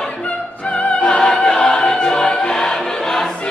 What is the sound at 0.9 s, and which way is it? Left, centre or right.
Opera, left.